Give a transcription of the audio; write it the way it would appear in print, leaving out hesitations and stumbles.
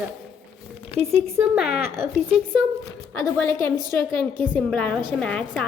ഫിസിക്സും അതുപോലെ കെമിസ്ട്രിയൊക്കെ എനിക്ക് സിമ്പിളാണ്. പക്ഷേ മാത്സ്.